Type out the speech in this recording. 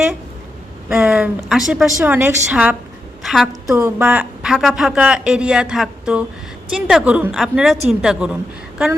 আশেপাশে অনেক সাপ থাকতো বা ফাঁকা ফাঁকা এরিয়া থাকতো। চিন্তা করুন, আপনারা চিন্তা করুন, কারণ।